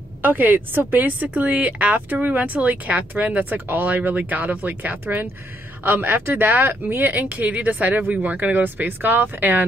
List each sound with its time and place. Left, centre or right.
0.2 s a woman's voice: right
5.0 s a woman's voice: right